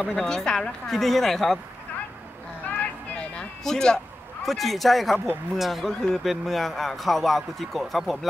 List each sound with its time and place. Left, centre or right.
0.0 s a man's voice: centre
2.8 s vehicle: centre
3.6 s a man's voice: centre